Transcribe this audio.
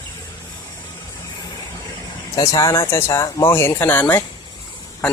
ช้าๆนะช้าๆมองเห็นขนาดไหม